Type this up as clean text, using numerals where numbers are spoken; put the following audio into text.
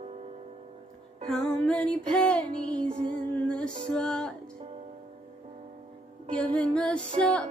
How many pennies in the slot? Giving us up.